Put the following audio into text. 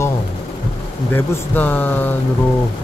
내부 순환으로.